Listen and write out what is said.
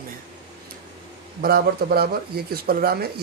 में है, बराबर तो बराबर, ये किस पलड़ा में?